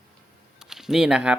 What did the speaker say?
นี่นะครับ